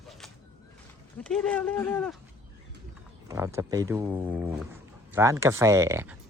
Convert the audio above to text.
ดูที่เร็วเร็วเร็วเร็ว เราจะไปดู ร้านกาแฟ